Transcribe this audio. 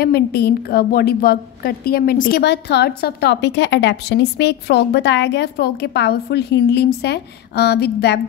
Maintain body work करती है। उसके बाद थर्ड सब टॉपिक है अडेप्शन। इसमें एक फ्रॉग बताया गया है, फ्रॉग के powerful hind limbs हैं विद वेब।